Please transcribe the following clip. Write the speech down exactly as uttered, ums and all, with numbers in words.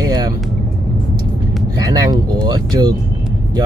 Khả năng của trường. Do.